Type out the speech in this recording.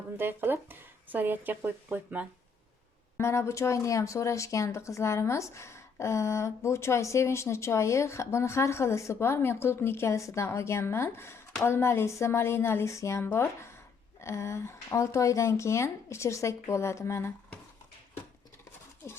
Bunday qilib zaryadga qo'yib qo'yibman. Mana bu choyni ham so'rashgandi qizlarimiz. Bu choy Sevinchni choyi, buni har xilisi bor. Men клубника lisidan olganman. Olmalisi, malinalisi ham bor. 6 oydan keyin ichirsak bo'ladi mana.